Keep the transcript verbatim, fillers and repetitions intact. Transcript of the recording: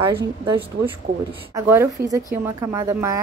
Das duas cores. Agora eu fiz aqui uma camada mais